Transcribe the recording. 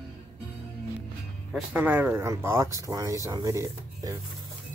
First time I ever unboxed one of these on video. If